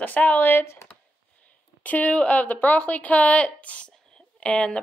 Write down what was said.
The salad, 2 of the broccoli cuts, and the